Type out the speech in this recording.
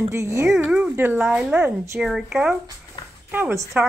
To you, Delilah and Jericho. I was talking.